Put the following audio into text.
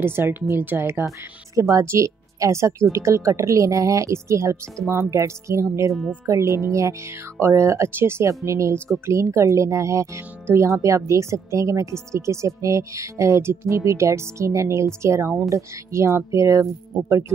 Result मिल जाएगा। इसके बाद जी ऐसा क्यूटिकल कटर लेना है, इसकी हेल्प से तमाम डेड स्किन हमने रिमूव कर लेनी है और अच्छे से अपने नेल्स को क्लीन कर लेना है। तो यहाँ पे आप देख सकते हैं कि मैं किस तरीके से अपने जितनी भी डेड स्किन है नेल्स के अराउंड या फिर ऊपर।